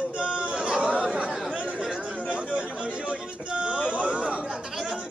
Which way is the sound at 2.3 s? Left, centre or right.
Right.